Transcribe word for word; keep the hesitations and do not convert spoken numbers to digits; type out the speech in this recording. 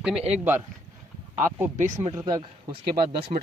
में एक बार आपको बीस मीटर तक, उसके बाद दस मीटर।